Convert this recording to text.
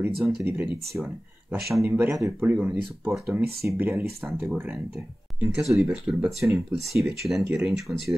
Orizzonte di predizione, lasciando invariato il poligono di supporto ammissibile all'istante corrente. In caso di perturbazioni impulsive eccedenti il range considerato.